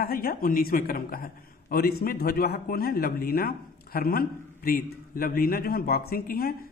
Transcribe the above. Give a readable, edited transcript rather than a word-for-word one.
है, यह 19वें क्रम का है। और इसमें ध्वजवाहक कौन है? लवलीना हरमनप्रीत। लवलीना जो है बॉक्सिंग की है।